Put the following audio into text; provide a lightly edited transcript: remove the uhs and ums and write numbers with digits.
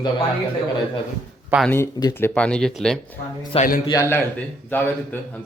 जाऊया, नाश्ता करायचं अजून. पाणी घेतले, पाणी घेतले. सायलेंट यायला लागले ते, जाऊया तिथं आणि.